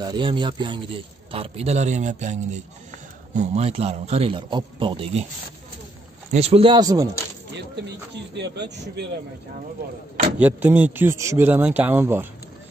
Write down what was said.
Ham yap-yangidek, torpedalari ham yap-yangidek. Maytlarini qaranglar, oppoqdagi. Nechi pul deyapsiz buni? 7200 deyapman, tushib beraman, kami bor. 7200 tushib beraman, kami bor.